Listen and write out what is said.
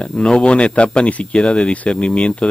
No hubo una etapa ni siquiera de discernimiento.